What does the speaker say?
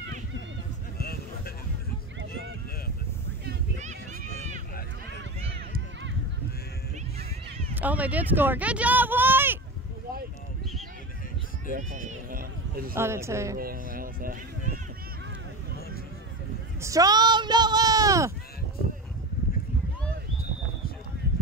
Oh, they did score. Good job, White! Yeah, I did too. Strong, Noah!